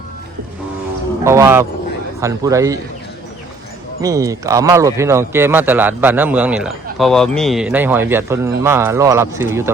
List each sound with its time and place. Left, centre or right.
1.2 s speech: centre
4.0 s speech: centre